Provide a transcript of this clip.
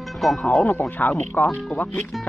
Con hổ nó còn sợ một con, cô bác biết.